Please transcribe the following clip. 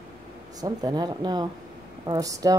Something, I don't know. Or a stone.